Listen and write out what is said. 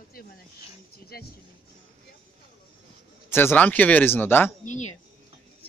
Ти мене ще не взять. Це з рамки вирізано, так? Да? Ні-ні.